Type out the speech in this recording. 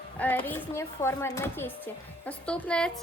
Різні форми на тісті. Наступне.